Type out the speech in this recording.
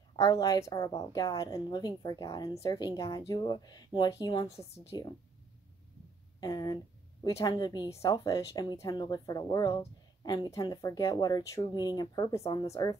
Our lives are about God and living for God and serving God, doing what He wants us to do. And we tend to be selfish and we tend to live for the world, and we tend to forget what our true meaning and purpose on this earth.